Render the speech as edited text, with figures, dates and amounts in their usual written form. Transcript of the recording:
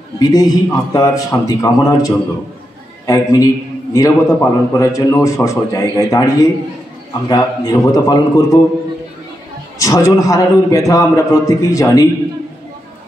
বিদেহী আত্মার শান্তি কামনার জন্য 1 মিনিট নীরবতা পালন করার জন্য স্ব স্ব জায়গায় দাঁড়িয়ে আমরা নীরবতা পালন করব। স্বজন হারানোর ব্যথা আমরা প্রত্যেকেই জানি।